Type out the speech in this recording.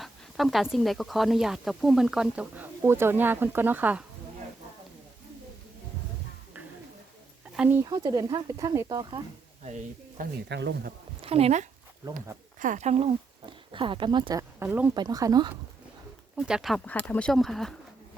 ทำการสิ่งใดก็ขออนุญาตเจ้าภูมิเพิ่นก่อนเจ้าปู่เจ้าย่าเพิ่นก่อนเนาะค่ะ อันนี้เราจะเดินทางไปทางไหนต่อคะ ไอ้ทางนี้ทางล่มครับ ทางไหนนะ ล่มครับ ค่ะทางลง ค่ะก็มาจะลงไปเนาะค่ะเนาะลงจากถ้ำค่ะท่านผู้ชมค่ะ